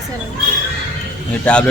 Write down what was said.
ఈ టాబ్లెట్.